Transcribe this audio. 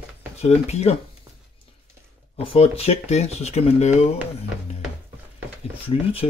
Så den piker. Og for at tjekke det, så skal man lave en flydetest.